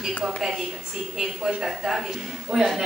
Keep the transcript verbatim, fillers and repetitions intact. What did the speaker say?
Pedig szintén folytattam. És olyan.